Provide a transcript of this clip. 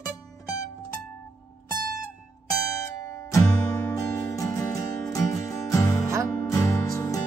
(no speech)